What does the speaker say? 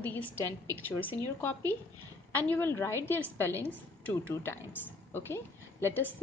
These 10 pictures in your copy and you will write their spellings 2 times. Okay, let us see.